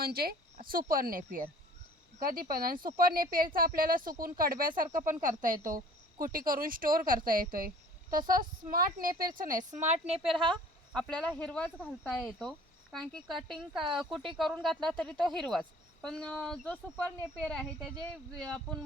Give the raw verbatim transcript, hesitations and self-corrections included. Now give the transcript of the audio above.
म्हणजे super Napier कधी पण. आणि सुपर नेपियरचा आपल्याला सुकून कडब्यासारखं पण करता येतो, कुटी करून स्टोअर करता येतोय. तसंच स्मार्ट नेपियरचं नाही, स्मार्ट नेपियर हा आपल्याला हिरवाच घालता येतो, कारण की कटिंग कुटी करून घातला तरी तो हिरवाच. पण अं, जो सुपर नेपियर आहे त्याचे वे- आपण.